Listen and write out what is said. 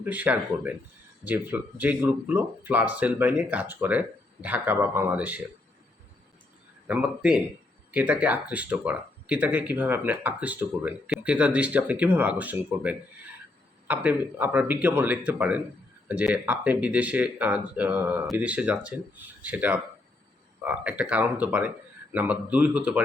Share করবেন, যে গ্রুপগুলো flat sell by নিয়ে কাজ করে ঢাকা বা বাংলাদেশে। নাম্বার 3, ক্রেতাকে আকৃষ্ট করা। ক্রেতাকে কীভাবে আপনি আকৃষ্ট করবেন, ক্রেতার দৃষ্টি আপনি কীভাবে আকর্ষণ করবেন? আপনি আপনার বিজ্ঞাপন লিখতে পারেন যে আপনি বিদেশে যাচ্ছেন, সেটা একটা কারণ হতে পারে। নাম্বার 2 হতে পারে।